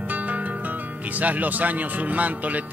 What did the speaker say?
Quizás los años un manto le